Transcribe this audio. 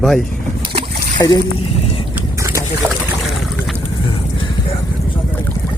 ভাই।